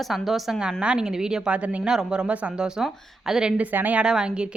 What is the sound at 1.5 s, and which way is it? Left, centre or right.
Speech, right.